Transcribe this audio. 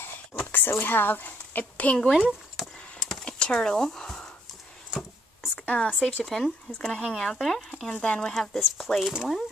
Look, so we have a penguin, a turtle, safety pin is going to hang out there, and then we have this plate one.